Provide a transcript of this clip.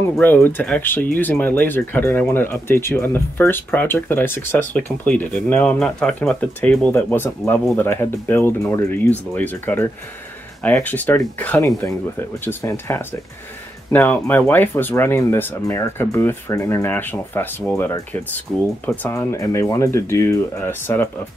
Road to actually using my laser cutter, and I want to update you on the first project that I successfully completed. And no, I'm not talking about the table that wasn't level that I had to build in order to use the laser cutter. I actually started cutting things with it, which is fantastic. Now, my wife was running this America booth for an international festival that our kids' school puts on, and they wanted to do a setup of